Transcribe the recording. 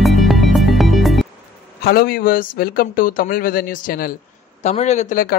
Hello viewers, welcome to Tamil weather news channel. தமிழகத்தில்.